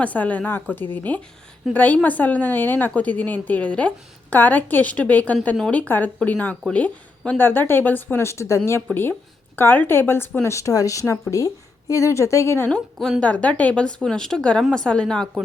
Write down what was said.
ಮಸಾಲೆನ ಹಾಕೋತಿದ್ದೀನಿ. ಡ್ರೈ ಮಸಾಲೆನ ಏನೇನು ಹಾಕೋತಿದ್ದೀನಿ ಅಂತ ಹೇಳಿದ್ರೆ, ಖಾರಕ್ಕೆ ಎಷ್ಟು ಬೇಕಂತ ನೋಡಿ ಖಾರದ ಪುಡಿನ ಹಾಕ್ಕೊಳ್ಳಿ. ಒಂದು ಅರ್ಧ ಟೇಬಲ್ ಸ್ಪೂನಷ್ಟು ಧನಿಯಾ ಪುಡಿ, ಕಾಲು ಟೇಬಲ್ ಸ್ಪೂನಷ್ಟು ಅರಿಶಿನ ಪುಡಿ. ಇದ್ರ ಜೊತೆಗೆ ನಾನು ಒಂದು ಅರ್ಧ ಟೇಬಲ್ ಸ್ಪೂನಷ್ಟು ಗರಂ ಮಸಾಲೆನ ಹಾಕ್ಕೊಂಡು.